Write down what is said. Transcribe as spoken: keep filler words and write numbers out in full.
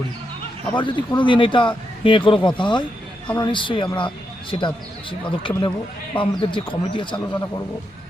আবার যদি কোনো দিন এটা নিয়ে কোনো কথা হয়, আমরা নিশ্চয়ই আমরা সেটা সে পদক্ষেপ নেব বা আমাদের যে কমিটি আছে আলোচনা করব।